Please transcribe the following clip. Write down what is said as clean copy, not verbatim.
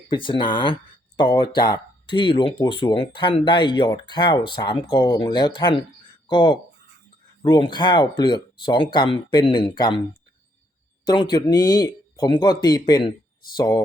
ปริศนาต่อจากที่หลวงปู่สวงท่านได้หยอดข้าว3กองแล้วท่านก็ รวมข้าวเปลือก2กำเป็น1กำ ตรงจุดนี้ผมก็ตีเป็น